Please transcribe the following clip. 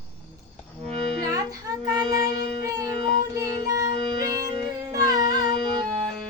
Radha Kanai Prem Leela Vrindavan.